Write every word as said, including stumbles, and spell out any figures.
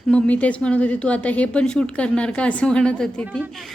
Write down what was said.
Mummy तेच म्हणत होती, तू आता हे पण शूट करणार का, असं म्हणत होती ती.